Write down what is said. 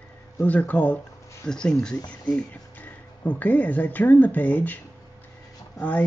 Those are called the things that you need. Okay, as I turn the page, I